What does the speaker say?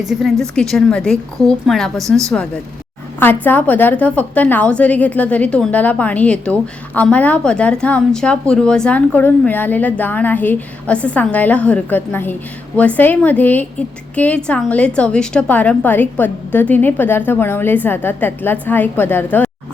Crazy फ्रेंझीज किचनमध्ये खूप मनापासून स्वागत. आजचा हा पदार्थ फक्त नाव जरी घेतलं तरी तोंडाला पाणी येतो. आम्हाला हा पदार्थ आमच्या पूर्वजांकडून मिळालेलं दान आहे असं सांगायला हरकत नाही. वसईमध्ये इतके चांगले चविष्ट पारंपरिक पद्धतीने पदार्थ बनवले जातात, त्यातलाच हा एक पदार्थ.